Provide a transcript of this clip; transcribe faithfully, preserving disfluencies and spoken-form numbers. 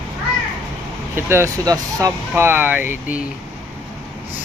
Kita sudah sampai di.